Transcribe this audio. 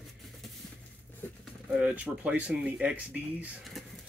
It's replacing the XDs.